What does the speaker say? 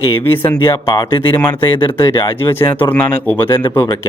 AV സന്ധ്യ party തീരുമാനത്തെ എതിർത്ത് രാജിവെച്ചതിനെ തുടർന്നാണ് ഉപതെരഞ്ഞെടുപ്പ് പ്രഖ്യാപിച്ചത്.